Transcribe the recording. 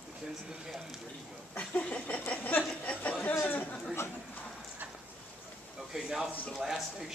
The Kids look happy. There you go. 1, 2, 3. Okay, now for the last picture.